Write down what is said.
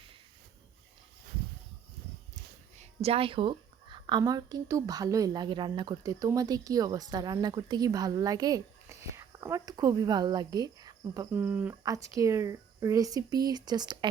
যাই হোক, আমার কিন্তু ভালোই লাগে রান্না করতে। তোমাদের কী অবস্থা, রান্না করতে কি ভালো লাগে? আমার তো খুবই ভালো লাগে। আজকের রেসিপি জাস্ট।